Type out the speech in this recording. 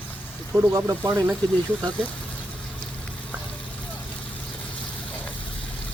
થોડુંક આપણે પાણી નાખી દઈશું સાથે.